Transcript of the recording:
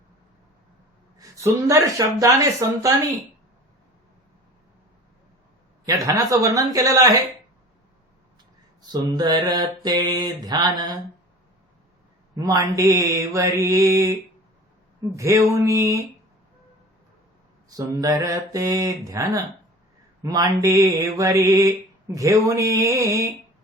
सुंदर शब्दाने संतांनी या ध्यानाचं वर्णन केलेलं आहे. सुंदर ते ध्यान मांडीवरी घेऊनी, सुंदर ते ध्यान मांडीवरी घेऊनी.